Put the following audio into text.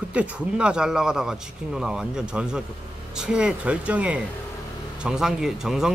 그때 존나 잘 나가다가 치킨 누나 완전 전성 최절정의 정성기.